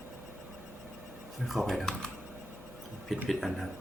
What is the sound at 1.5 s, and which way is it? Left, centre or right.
Speech, centre.